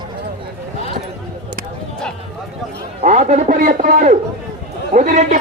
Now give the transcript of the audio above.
ఆ తదుపరి ఎత్తవారు ముదిరెడ్డి.